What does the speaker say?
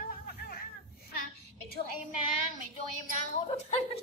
Mẹ thương em nang, mẹ thương em nang.